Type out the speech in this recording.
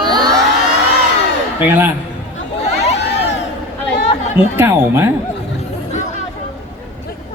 เป็นไงล่ะ มุกเก่ามาก